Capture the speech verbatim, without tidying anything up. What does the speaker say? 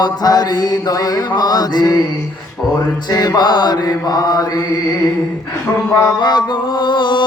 কথা হৃদয় মাঝে পড়ছে বারে বারে। বাবা গো।